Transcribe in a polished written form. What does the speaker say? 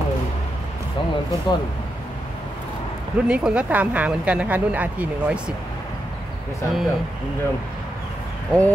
20,000ต้น รุ่นนี้คนก็ตามหาเหมือนกันนะคะ รุ่น RT 110 มีสามเครื่องเดิม โอ้